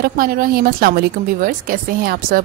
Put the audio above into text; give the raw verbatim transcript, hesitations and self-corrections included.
रहमान रहीम। अस्सलाम वालेकुम व्यूअर्स, कैसे हैं आप सब?